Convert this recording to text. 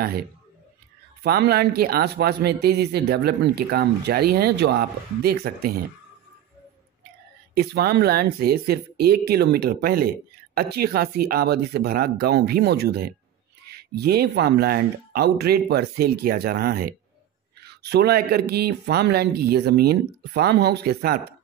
है। फार्मलैंड के आसपास में तेज़ी से डेवलपमेंट के काम जारी हैं, जो आप देख सकते हैं। इस फार्मलैंड से सिर्फ 1 किलोमीटर पहले अच्छी खासी आबादी से भरा गांव भी मौजूद है। ये farmland out rate पर सेल किया जा रहा है। 16 एकड़ की फार्मलैंड की ये ज़मीन फार्म हाउस के साथ।